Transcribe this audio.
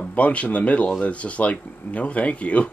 Bunch in the middle that's just like, no thank you.